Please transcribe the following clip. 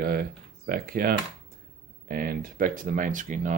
Go back here and back to the main screen. Now